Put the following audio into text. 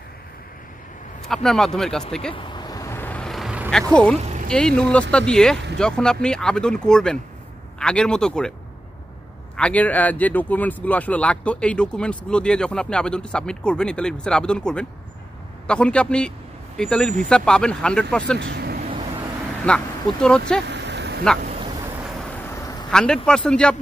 আপনার মাধ্যমের কাছ থেকে। এখন এই নুল্লস্তা দিয়ে যখন আপনি আবেদন করবেন আগের মতো করে, আগের যে ডকুমেন্টসগুলো আসলে লাগতো এই ডকুমেন্টসগুলো দিয়ে যখন আপনি আবেদনটি সাবমিট করবেন, ইতালির ভিসার আবেদন করবেন, তখন কি আপনি ইতালির ভিসা পাবেন 100%? না, উত্তর হচ্ছে না। 100% যে আপনি